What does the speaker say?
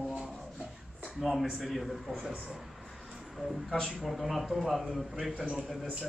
Noua meserie de profesor. Ca și coordonator al proiectelor de desen.